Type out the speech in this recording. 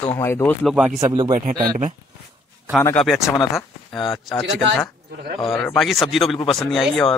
तो हमारे दोस्त लोग बाकी सभी लोग बैठे हैं टेंट में। खाना काफ़ी अच्छा बना था, आज चिकन था और बाकी सब्जी तो बिल्कुल पसंद नहीं आई। और।